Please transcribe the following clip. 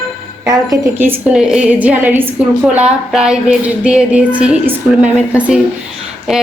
কালকে থেকে স্কুলে জিহানের স্কুল খোলা, প্রাইভেট দিয়ে দিয়েছি স্কুল ম্যামের কাছে।